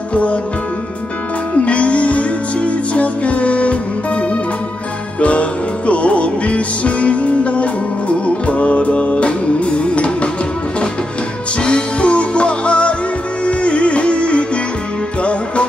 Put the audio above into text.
关，你这坚强，敢讲你心内有别人？一句我爱你，你不敢讲。